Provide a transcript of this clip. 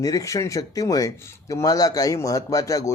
निरीक्षण शक्तीमुळे तुम्हाला काही महत्त्वाच्या गोष्टी.